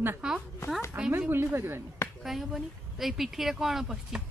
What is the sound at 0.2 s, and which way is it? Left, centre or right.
Speech, centre.